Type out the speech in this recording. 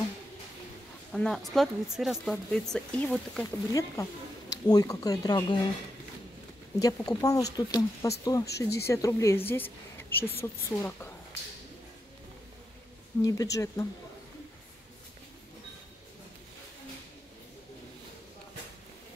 Она складывается и раскладывается. И вот такая табуретка. Ой, какая дорогая. Я покупала что-то по 160 рублей. Здесь 640. Не бюджетно.